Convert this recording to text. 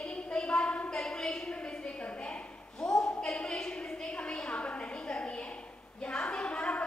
लेकिन कई बार हम कैलकुलेशन में मिस्टेक करते हैं, वो कैलकुलेशन मिस्टेक हमें यहाँ पर नहीं करनी है। यहाँ से हमारा।